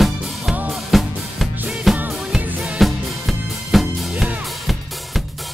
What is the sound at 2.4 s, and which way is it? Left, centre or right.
Music, right.